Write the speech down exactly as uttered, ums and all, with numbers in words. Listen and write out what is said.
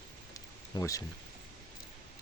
Ось він.